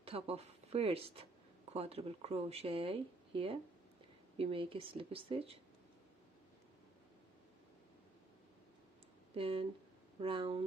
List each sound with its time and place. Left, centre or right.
0.0 s speech: right
9.3 s speech: centre